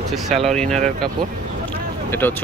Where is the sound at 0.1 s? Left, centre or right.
Centre.